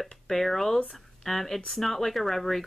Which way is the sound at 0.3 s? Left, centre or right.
Centre.